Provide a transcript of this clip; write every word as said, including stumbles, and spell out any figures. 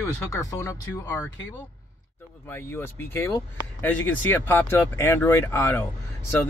Is hook our phone up to our cable. That was my U S B cable. As you can see, it popped up Android Auto. So.